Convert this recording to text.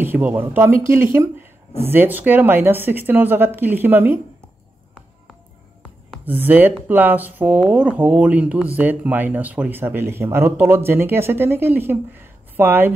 লিখিব পাৰোঁ। তো আমি কি লিখিম? Z square minus 16ৰ জেগাত কি লিখিম আমি? Z plus 4 whole into z minus 4 হিচাপে লিখিম আৰু তলত যেনেকৈ আছে তেনেকৈ লিখিম। 5।